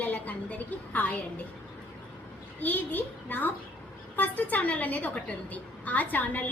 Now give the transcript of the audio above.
పిల్లలకందరికీ hi అండి. ఇది నా ఫస్ట్ ఛానల్ అనేది ఒకటి ఉంది. ఆ ఛానల్.